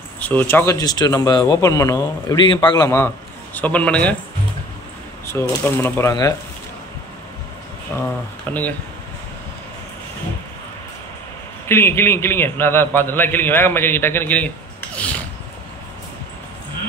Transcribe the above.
So choco chest நம்ம open பண்ணோம், எப்படிங்க பார்க்கலாமா? ஸோ ஓப்பன் பண்ணுங்கள். ஸோ ஓப்பன் பண்ண போகிறாங்க. பண்ணுங்க. கிளிங்க கிளிங்க கிளிங்க. நான் அதான் பார்த்து நல்லா கிளிங்க, வேகமாக கிளிங்க, டக்குன்னு கிளிங்க.